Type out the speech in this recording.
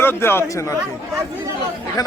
ফেরত দেওয়া হচ্ছেন আর কি। এখানে।